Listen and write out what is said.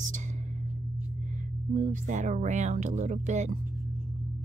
Move that around a little bit.